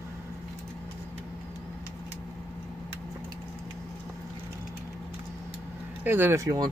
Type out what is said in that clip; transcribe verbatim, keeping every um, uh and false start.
And then if you want